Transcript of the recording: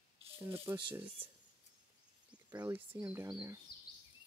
In the bushes. You can barely see them down there.